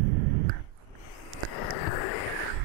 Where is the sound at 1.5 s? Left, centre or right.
Left.